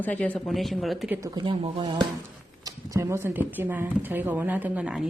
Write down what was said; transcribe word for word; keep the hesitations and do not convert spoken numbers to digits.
농사지어서 보내신 걸 어떻게 또 그냥 먹어요. 잘못은 됐지만 저희가 원하던 건 아니.